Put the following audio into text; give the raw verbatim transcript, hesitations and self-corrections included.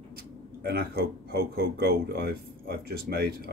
An Acapulco Gold I've I've just made.